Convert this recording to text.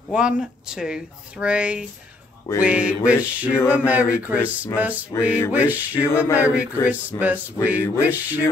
1, 2, 3. We wish you a Merry Christmas. We wish you a Merry Christmas. We wish you.